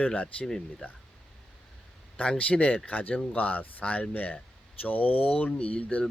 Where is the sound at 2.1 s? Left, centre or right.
Left.